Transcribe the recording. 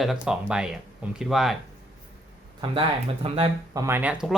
สักสองใบอ่ะ ผมคิดว่า ทำได้มันทำได้ประมาณเนี้ยทุกรอบ